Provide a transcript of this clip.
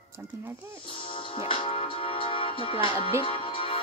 Something like that. Yeah, look like a big.